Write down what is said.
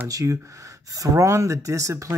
You Thrawn the Discipline.